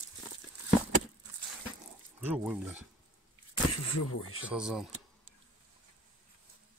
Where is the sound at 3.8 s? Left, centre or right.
Left.